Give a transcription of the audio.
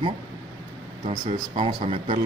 Entonces vamos a meterlo.